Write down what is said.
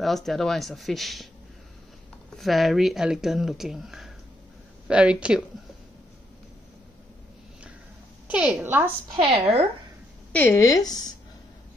Whereas the other one is a fish. Very elegant looking. Very cute. Okay, last pair is